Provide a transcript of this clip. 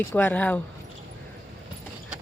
એક વાર હાવ.